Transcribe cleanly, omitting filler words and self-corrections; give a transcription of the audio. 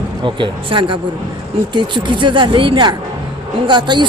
Okay. सांगा बरं, मग ते चुकीचं झालंय ना. मग आता.